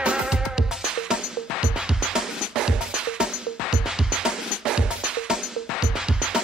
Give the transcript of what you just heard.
(no speech)